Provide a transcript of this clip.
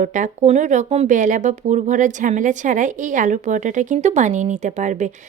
কোনো রকম বেলা বা পুর ভরার ঝামেলা ছাড়াই এই আলুর পরোটাটা কিন্তু বানিয়ে নিতে পারবে।